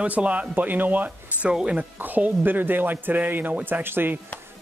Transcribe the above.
It's a lot, but you know what? So in a cold, bitter day like today, you know, it's actually